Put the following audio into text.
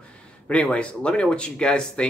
But anyways, let me know what you guys think.